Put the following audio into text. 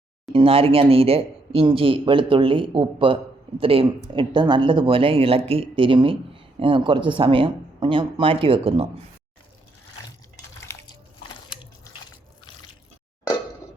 നാരങ്ങ നീര്, ഇഞ്ചി, വെളുത്തുള്ളി, ഉപ്പ് ഇത്രയും ഇട്ട് നല്ലതുപോലെ ഇളക്കി തിരുമ്മി കുറച്ച് സമയം ഞാൻ മാറ്റി വെക്കുന്നു.